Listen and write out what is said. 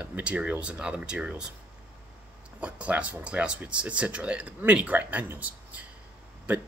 Materials and other materials like Klaus von Clausewitz, etc. There are many great manuals. But